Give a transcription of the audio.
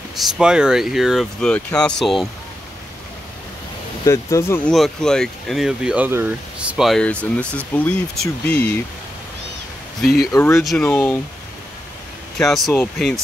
Spire right here of the castle that doesn't look like any of the other spires, and this is believed to be the original castle paint.